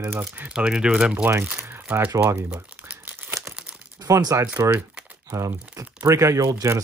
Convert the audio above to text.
It has nothing to do with him playing actual hockey, but fun side story. Break out your old Genesis.